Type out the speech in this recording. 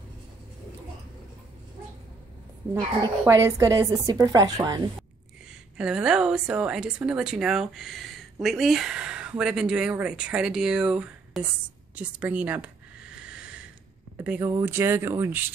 Not gonna be quite as good as a super fresh one. Hello, hello. So I just want to let you know, lately what I've been doing, or what I try to do, is just bringing up a big old jug of orange.